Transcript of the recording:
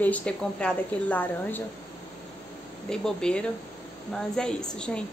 Vez de ter comprado aquele laranja. Dei bobeira. Mas é isso, gente.